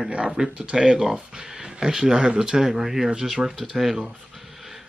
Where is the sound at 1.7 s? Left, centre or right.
Centre.